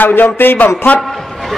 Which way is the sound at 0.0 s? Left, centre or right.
Left.